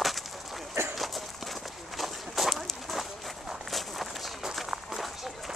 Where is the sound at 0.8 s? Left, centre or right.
Right.